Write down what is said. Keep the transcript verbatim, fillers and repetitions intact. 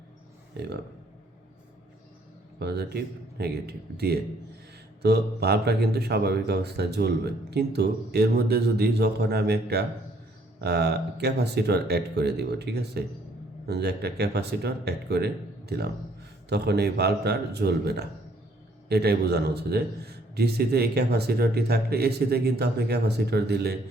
এইভাবে positive negative দিয়ে, তো বাল্বটা কিন্তু স্বাভাবিক অবস্থায় জ্বলবে। কিন্তু এর মধ্যে যদি যখন আমি একটা ক্যাপাসিটর অ্যাড করে দিব, ঠিক আছে, যে একটা ক্যাপাসিটর অ্যাড করে দিলাম, তখন এই বাল্বটা আর জ্বলবে না। এটাই বোঝানো হচ্ছে যে ডিসিতে এই ক্যাপাসিটরটি থাকলে এসিতে কিন্তু আপনি ক্যাপাসিটর দিলে।